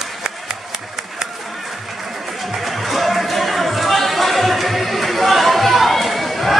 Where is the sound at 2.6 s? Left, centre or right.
Centre.